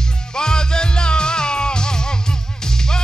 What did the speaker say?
For the love.